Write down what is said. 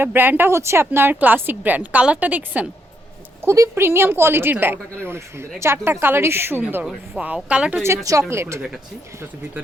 ব্র্যান্ডটা হচ্ছে আপনার classic brand. কালারটা দেখছেন, খুবই প্রিমিয়াম কোয়ালিটির ব্যাগ। অনেক সুন্দর। চারটা কালারই সুন্দর। ওয়াও, কালারটা হচ্ছে চকলেট। দেখাচ্ছি, এটা হচ্ছে ভিতরে।